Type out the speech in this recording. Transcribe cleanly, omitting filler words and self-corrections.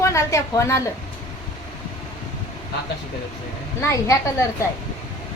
Phone आला, त्या phone आलं. आकाशी कलरचं आहे. नाही, ह्या कलरचा आहे.